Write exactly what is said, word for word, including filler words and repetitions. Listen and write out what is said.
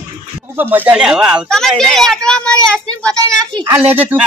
મજા આવી. હવે આવતું નહીં તમે જે લેટવા મારી આઈસ્ક્રીમ પતાઈ નાખી. આ લેજે તું.